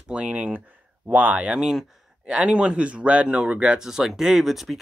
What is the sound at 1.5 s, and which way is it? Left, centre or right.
Speech, centre.